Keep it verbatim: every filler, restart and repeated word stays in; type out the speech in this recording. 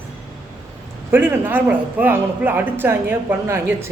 வெளியில் நார்மலாக இப்போ அவனுக்குள்ளே அடித்தாங்க பண்ணாங்க.